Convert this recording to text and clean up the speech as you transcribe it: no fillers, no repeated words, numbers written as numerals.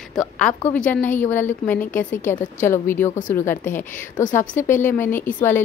तो आपको भी जानना है ये वाला लुक मैंने कैसे किया, तो चलो वीडियो को शुरू करते हैं। तो सबसे पहले मैंने इस वाले